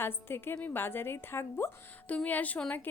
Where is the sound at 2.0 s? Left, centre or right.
Left.